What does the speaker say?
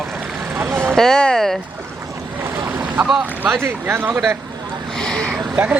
അപ്പൊ ബാജി, ഞാൻ നോക്കട്ടെ. ഞങ്ങൾ.